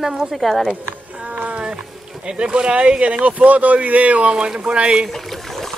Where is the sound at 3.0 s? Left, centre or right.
Right.